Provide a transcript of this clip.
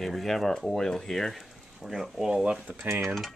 Okay, we have our oil here. We're going to oil up the pan.